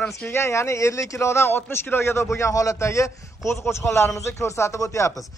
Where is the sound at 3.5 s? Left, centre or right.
Left.